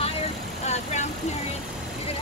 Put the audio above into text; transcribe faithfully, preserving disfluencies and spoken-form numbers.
Higher uh, ground clearance. You're gonna